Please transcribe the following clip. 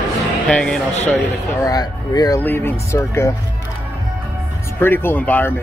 Hanging, I'll show you the clip. All right, we are leaving Circa. It's a pretty cool environment.